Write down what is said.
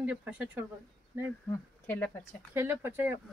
Diye paşa çorba. Ne? Hı, kelle paça. Kelle paça yapmış.